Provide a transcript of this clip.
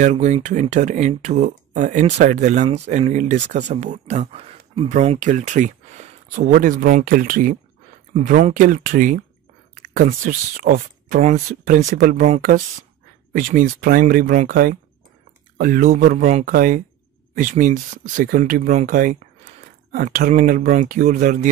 Are going to enter into inside the lungs, and we'll discuss about the bronchial tree. So what is bronchial tree? Bronchial tree consists of principal bronchus, which means primary bronchi, a lobar bronchi, which means secondary bronchi, terminal bronchioles are there.